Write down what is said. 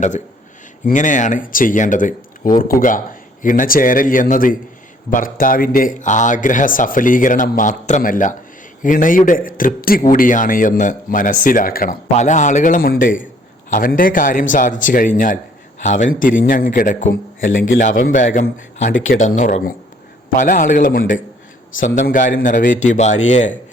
ഇങ്ങനെയാണ് ചെയ്യേണ്ടത്. ഓർക്കുക, ഇണചേരൽ എന്നത് ഭർത്താവിൻ്റെ ആഗ്രഹ സഫലീകരണം മാത്രമല്ല, ഇണയുടെ തൃപ്തി കൂടിയാണ് എന്ന് മനസ്സിലാക്കണം. പല ആളുകളുമുണ്ട്, അവൻ്റെ കാര്യം സാധിച്ചു കഴിഞ്ഞാൽ അവൻ തിരിഞ്ഞങ്ങ് കിടക്കും, അല്ലെങ്കിൽ അവൻ വേഗം അണ്ട് കിടന്നുറങ്ങും. പല ആളുകളുമുണ്ട്, സ്വന്തം കാര്യം നിറവേറ്റി ഭാര്യയെ